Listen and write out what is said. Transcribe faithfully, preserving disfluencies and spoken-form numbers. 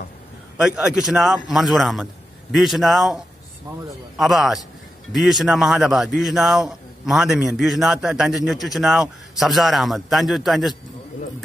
अकिस नाव मंजूर अहमद, बीस नाव अब्बास, बीस नाव महाद अब्बास, बीस नाव महाद अमीन, बीस नाव तहंदिस नेचुस नाव सब्जार अहमद, तहंदिस तहंदिस।